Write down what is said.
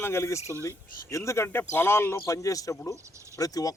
కలిగిస్తుంది. ఎందుకంటే పొలాల్లో పనిచేసేటప్పుడు ప్రతి ఒక్క